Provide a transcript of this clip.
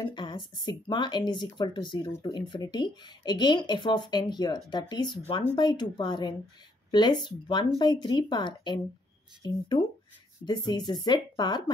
As sigma n is equal to 0 to infinity. Again f of n here, that is 1 by 2 power n plus 1 by 3 power n into this is z power.